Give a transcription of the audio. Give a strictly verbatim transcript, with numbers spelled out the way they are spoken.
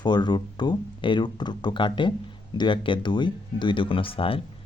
Four root two, এই root two root two কাটে, দুই একে দুই, দুই দুগুণ চার।